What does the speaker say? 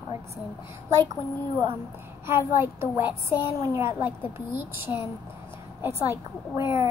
Hard sand. Like when you have like the wet sand when you're at like the beach, and it's like where